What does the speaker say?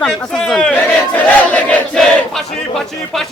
ফাঁসি, ফাঁসি, ফাঁসি।